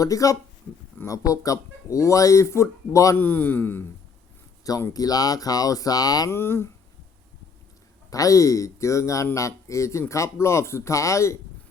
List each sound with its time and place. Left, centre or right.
0.0 s speech: left
3.2 s a man's voice: left
4.9 s speech: left
6.3 s speech: left
8.1 s speech: left